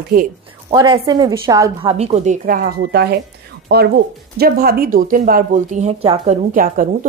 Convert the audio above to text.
थे। और ऐसे में विशाल भाभी को देख रहा होता है और वो जब भाभी 2-3 बार बोलती हैं क्या करूं क्या करूं, तो